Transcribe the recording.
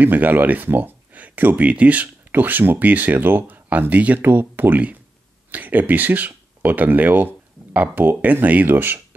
Μεγάλο αριθμό και ο ποιητής το χρησιμοποίησε εδώ αντί για το πολύ. Επίσης, όταν λέω από ένα είδος.